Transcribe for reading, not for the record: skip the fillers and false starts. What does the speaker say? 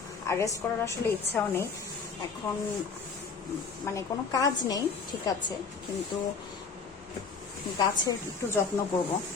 আর rest করার আসলে ইচ্ছাও নেই এখন, মানে কোনো কাজ নেই ঠিক আছে, কিন্তু গাছের একটু যত্ন করব।